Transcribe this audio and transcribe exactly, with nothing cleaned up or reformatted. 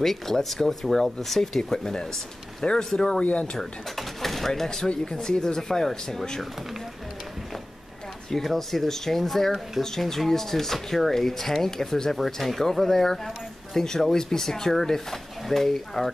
Week, let's go through where all the safety equipment is. There's the door where you entered. Right next to it, you can see there's a fire extinguisher. You can also see there's chains there. Those chains are used to secure a tank if there's ever a tank over there. Things should always be secured if they are.